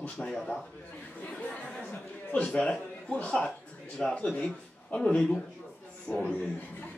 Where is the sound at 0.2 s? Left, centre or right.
Centre.